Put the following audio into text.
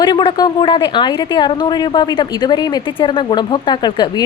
ഒരു മുടക്കവും കൂടാതെ 1600 രൂപ വീതം ഇതുവരെയും എത്തിച്ചേർന്ന ഗുണഭോക്താക്കൾക്ക്.